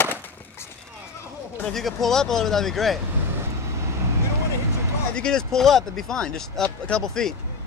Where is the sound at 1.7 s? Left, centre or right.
Centre.